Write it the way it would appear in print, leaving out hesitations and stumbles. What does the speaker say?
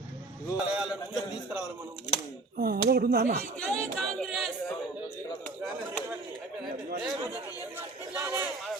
ఆలయాలను ముందుకు తీసుకురావాలి మనం. అదొకటి ఉందా అన్న?